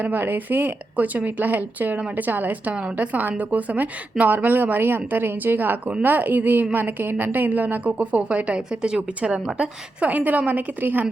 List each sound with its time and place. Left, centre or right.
0.0 s a woman's voice: right